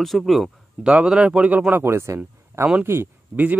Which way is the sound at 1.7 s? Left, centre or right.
Right.